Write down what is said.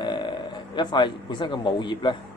一塊本身嘅母葉咧。